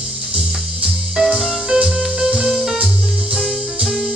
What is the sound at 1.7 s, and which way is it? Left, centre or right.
Music, right.